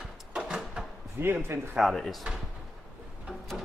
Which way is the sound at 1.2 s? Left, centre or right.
Right.